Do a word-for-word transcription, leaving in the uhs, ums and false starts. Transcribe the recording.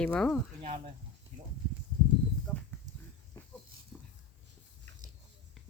บ่ ยาวเลย